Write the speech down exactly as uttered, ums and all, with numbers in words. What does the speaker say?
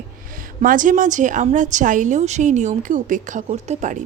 মাঝে মাঝে আমরা চাইলেও সেই নিয়মকে উপেক্ষা করতে পারি।